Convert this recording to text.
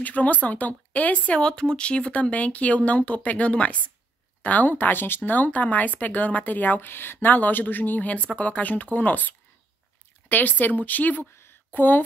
De promoção. Então, esse é outro motivo também que eu não tô pegando mais. Então, tá, a gente não tá mais pegando material na loja do Juninho Rendas para colocar junto com o nosso. Terceiro motivo, com